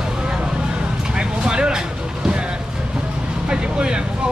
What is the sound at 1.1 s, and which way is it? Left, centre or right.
Vehicle, right.